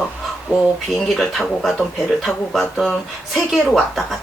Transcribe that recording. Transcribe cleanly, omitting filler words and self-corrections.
뭐 비행기를 타고 가든 배를 타고 가든 세계로 왔다 갔다.